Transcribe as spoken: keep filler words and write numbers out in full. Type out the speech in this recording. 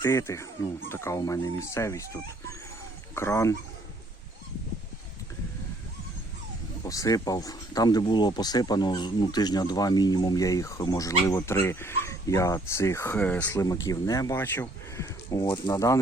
Ну, така у мене місцевість тут. Кран. Посипав. Там, де було посипано, ну, тижня два мінімум, я їх, можливо, три, я цих слимаків не бачив. От, на даний